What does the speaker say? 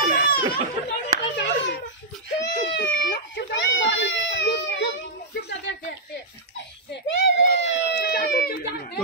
चुप जा, देख देख देख।